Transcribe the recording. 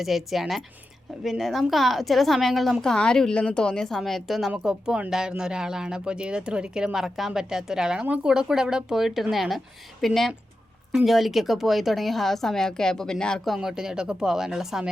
ചേച്ചിയാണ്. പിന്നെ നമുക്ക് ചില സമയങ്ങളിൽ നമുക്ക് ആരും ഇല്ലെന്ന് തോന്നിയ സമയത്ത് നമുക്കൊപ്പം ഉണ്ടായിരുന്ന ഒരാളാണ്. അപ്പോൾ ജീവിതത്തിൽ ഒരിക്കലും മറക്കാൻ പറ്റാത്ത ഒരാളാണ്. നമ്മൾ കൂടെ കൂടെ അവിടെ പോയിട്ടിരുന്നതാണ്. പിന്നെ ജോലിക്കൊക്കെ പോയി തുടങ്ങി ആ സമയമൊക്കെ ആയപ്പോൾ പിന്നെ ആർക്കും അങ്ങോട്ടും ഇങ്ങോട്ടൊക്കെ പോകാനുള്ള സമയം.